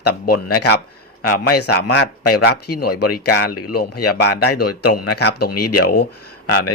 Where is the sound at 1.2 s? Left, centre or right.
Left.